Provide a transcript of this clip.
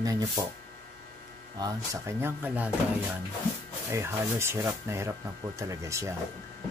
Tingnan niyo po, sa kanyang kalagayan ay halos hirap na hirap na po talaga siya.